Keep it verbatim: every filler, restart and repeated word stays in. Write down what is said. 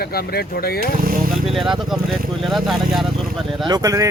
कम rate थोड़ा ही है। Local भी ले रहा तो कम रेट कोई ले रहा, साढ़े ग्यारह सौ रुपये ले रहा। Local rate.